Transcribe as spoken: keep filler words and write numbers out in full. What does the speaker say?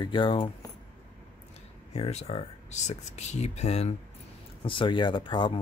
We go. Here's our sixth key pin. And so yeah, the problem